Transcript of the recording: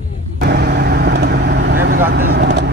And we got this.